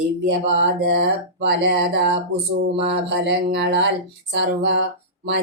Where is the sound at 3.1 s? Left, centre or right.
Right.